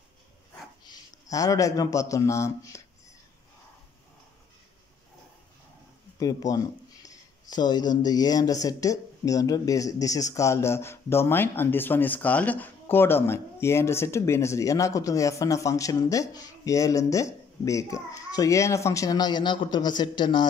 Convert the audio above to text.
ஆரோ diagram பார்த்தோம்னா இப்படி போடணும். ஸோ இது வந்து ஏ என்ற செட்டு, இது வந்து base. This is called domain and this one is called codomain. A என்ற செட்டு, பி என்ற செட்டு. என்ன கொடுத்துருங்க? எஃப் என்ன ஃபங்க்ஷன் வந்து ஏலேருந்து பிக்கு. ஸோ ஏ என்ன ஃபங்க்ஷன் என்ன கொடுத்துருங்க? செட்டுன்னா.